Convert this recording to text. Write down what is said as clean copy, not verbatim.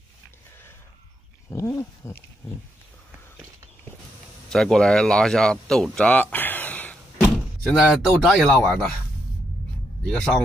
再过来拉一下豆渣。现在豆渣也拉完了，一个上午。